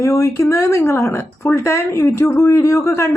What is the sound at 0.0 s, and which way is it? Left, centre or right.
Speech, left.